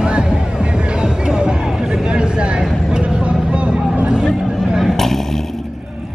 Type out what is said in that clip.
To the gun side. What the fuck?